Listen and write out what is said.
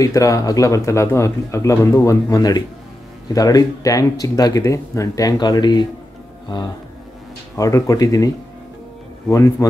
ಈ ಥರ ಅಗಲ ಬರ್ತಲ್ಲ, ಅದು ಅಗಲ ಬಂದು 1 ಅಡಿ. ಇದು ಆಲ್ರೆಡಿ ಟ್ಯಾಂಕ್ ಚಿಕ್ಕದಾಗಿದೆ. ನಾನು tank already order ಕೊಟ್ಟಿದ್ದೀನಿ.